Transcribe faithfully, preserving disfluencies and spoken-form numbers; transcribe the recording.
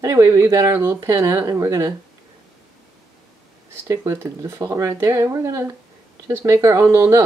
Anyway, we've got our little pen out, and we're gonna stick with the default right there, and we're gonna just make our own little note.